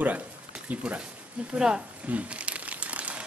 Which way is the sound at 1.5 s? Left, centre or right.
Centre.